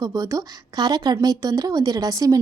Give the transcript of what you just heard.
ಖಾರ ಕಡಿಮೆ ಇತ್ತು ಅಂದರೆ ಒಂದೆರಡು ಹಸಿಮೆಣಸು.